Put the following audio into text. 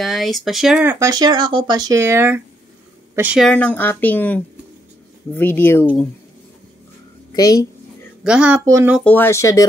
Guys, pa-share, pa-share ako, pa-share. Pa-share ng ating video. Okay? Gahapon, no, kuha siya.